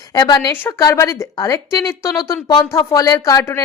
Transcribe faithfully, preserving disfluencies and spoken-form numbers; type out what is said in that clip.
এবার নেশা কারবারিদের আরেকটি নিত্য নতুন পন্থা, ফলের কার্টুনের।